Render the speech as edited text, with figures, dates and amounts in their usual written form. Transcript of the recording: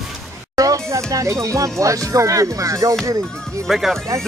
Drop down to 1 She gonna get it. She gonna get it. Break out.